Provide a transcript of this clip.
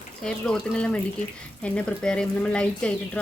Hair ഗ്രോത്തിനെല്ലാം വേണ്ടിയിട്ട് henna prepare ചെയ്യുമ്പോൾ നമ്മൾ ലൈറ്റായിട്ട്.